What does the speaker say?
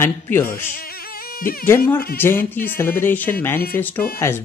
And peers. The Denmark Jayanthi Celebration Manifesto has